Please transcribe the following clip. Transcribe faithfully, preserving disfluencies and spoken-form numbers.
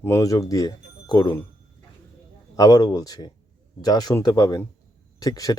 মনোযোগ দিয়ে করুন। আবারও বলছি, যা শুনতে পাবেন ঠিক সেটা।